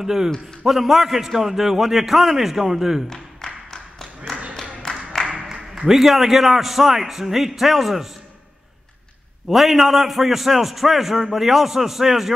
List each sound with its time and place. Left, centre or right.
0.0 s a man's voice: centre
3.1 s music: centre
5.3 s a man's voice: centre
9.5 s a man's voice: centre